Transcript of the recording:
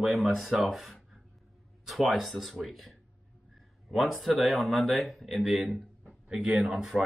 Weigh myself twice this week. Once today on Monday and then again on Friday.